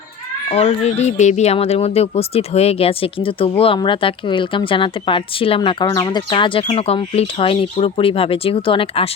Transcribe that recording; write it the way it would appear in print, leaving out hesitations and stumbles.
Already baby আমাদের মধ্যে উপস্থিত হয়ে গেছে, কিন্তু তবুও আমরা তাকে welcome জানাতে পারছিলাম না, কারণ আমাদের কাজ এখনও কমপ্লিট হয়নি পুরোপুরিভাবে, যেহেতু অনেক আশা।